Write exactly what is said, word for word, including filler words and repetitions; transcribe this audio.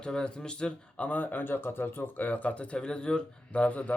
Benzetilmiştir. Ama önce kateltu e, katı tevil ediliyor. Darabtu.